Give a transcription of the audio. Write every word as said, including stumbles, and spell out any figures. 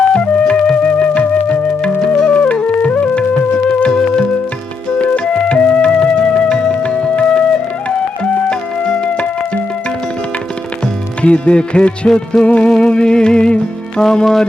কি দেখেছো তুমি আমার?